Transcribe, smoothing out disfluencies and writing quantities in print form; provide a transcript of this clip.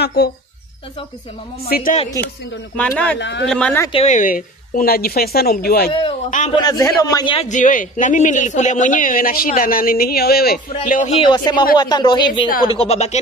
Yako. Sasa ukisema mama Sitaki. Hivyo si ndo nikupa laana. Manake wewe unajifanya sana umjuaji. Wewe wafurahia Mbona zihendo mmanyaji we? Na mimi nilikulia mwenyewe na shida na nini hiyo wewe. Leo hii wasema huwa hata ndo hivi kuliko babake.